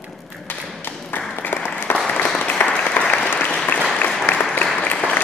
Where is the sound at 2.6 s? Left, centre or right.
Centre.